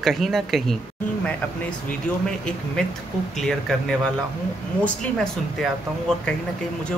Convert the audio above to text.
कहीं ना कहीं मैं अपने इस वीडियो में एक मिथ को क्लियर करने वाला हूँ। मोस्टली मैं सुनते आता हूँ और कहीं ना कहीं मुझे।